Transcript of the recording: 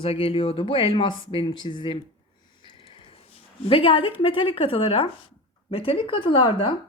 Geliyordu. Bu elmas benim çizdiğim. Ve geldik metalik katılara. Metalik katılarda